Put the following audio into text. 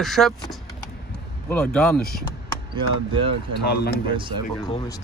Erschöpft. Bruder, gar nicht. Ja, der, keine Ahnung, der ist einfach komisch.